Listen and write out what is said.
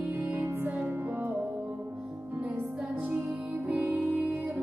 Sebou nestačí.